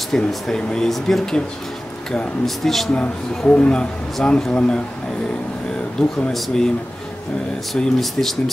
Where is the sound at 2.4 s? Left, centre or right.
Centre.